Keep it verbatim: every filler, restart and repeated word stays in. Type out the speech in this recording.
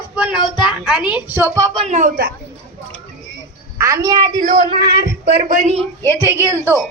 पण नव्हता आणि सोपा पण नव्हता. आम्ही आधी लोणार, परभणी येथे गेलतो.